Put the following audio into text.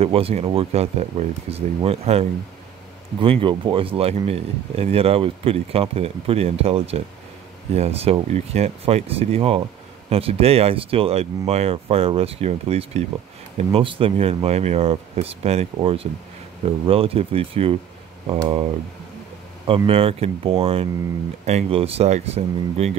It wasn't going to work out that way because they weren't hiring gringo boys like me, and yet I was pretty competent and pretty intelligent. Yeah, so you can't fight City Hall. Now today I still admire fire rescue and police people, and most of them here in Miami are of Hispanic origin. There are relatively few American-born Anglo-Saxon gringo.